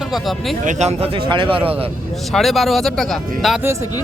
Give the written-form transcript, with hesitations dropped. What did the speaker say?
কত আপনি? এর দাম চাচ্ছি 12,500। 12,500 টাকা। দাঁত হয়েছে কি?